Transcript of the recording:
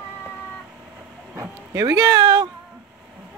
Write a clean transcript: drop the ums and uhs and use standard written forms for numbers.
Here we go.